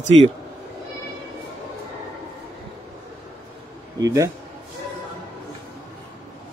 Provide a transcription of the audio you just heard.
خطير. وده.